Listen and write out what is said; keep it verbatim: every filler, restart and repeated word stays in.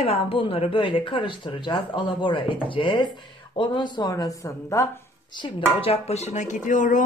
Hemen bunları böyle karıştıracağız, alabora edeceğiz. Onun sonrasında şimdi ocak başına gidiyorum.